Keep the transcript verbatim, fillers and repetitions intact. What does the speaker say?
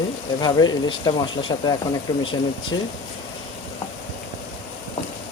এভাবে ইলিশটা মশলার সাথে এখন একটু মিশিয়ে নিচ্ছি।